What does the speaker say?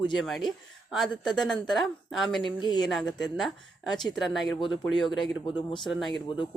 ಪೂಜೆ ಮಾಡಿ. ಅದು ತದನಂತರ ಆಮೇಲೆ ನಿಮಗೆ ಏನಾಗುತ್ತೆ ಅದನ್ನ ಚಿತ್ರಾನ್ನ ಆಗಿರ್ಬೋದು, ಪುಳಿಯೋಗರೆ ಆಗಿರ್ಬೋದು, ಮೊಸರನ್ನ ಆಗಿರ್ಬೋದು.